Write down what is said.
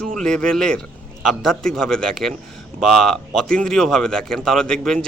লেভেলের আধ্যাত্মিকভাবে দেখেন বা অতীন্দ্রিয়ভাবে দেখেন, তাহলে দেখবেন যে।